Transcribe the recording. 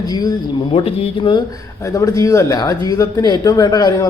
മുമ്പോട്ട് ജീവിക്കുന്നത് നമ്മുടെ ജീവിതമല്ല. ആ ജീവിതത്തിന് ഏറ്റവും വേണ്ട കാര്യങ്ങൾ.